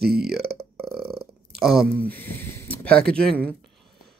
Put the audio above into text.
The packaging.